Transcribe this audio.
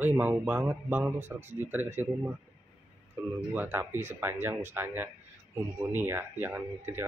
Mau banget bang tuh 100 juta dikasih rumah menurut gua, tapi sepanjang usahanya mumpuni ya, jangan tidak.